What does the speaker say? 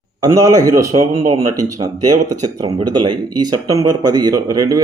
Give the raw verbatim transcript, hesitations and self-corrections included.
అందాల హీరో శోభన్ బాబు నటించిన దేవత చిత్రం విడుదలై ఈ సెప్టెంబర్ పది ఇరవై రెండు.